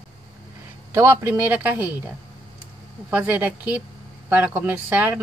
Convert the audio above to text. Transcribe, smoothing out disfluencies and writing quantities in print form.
Então, a primeira carreira, vou fazer aqui para começar.